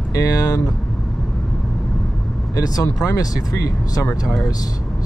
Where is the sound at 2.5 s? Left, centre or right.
Left.